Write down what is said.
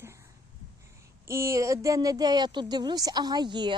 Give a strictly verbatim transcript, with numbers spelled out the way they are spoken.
І де-не-де я тут дивлюся, ага, є.